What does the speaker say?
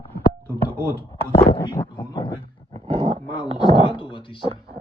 Тобто от сюди воно би мало скатуватися.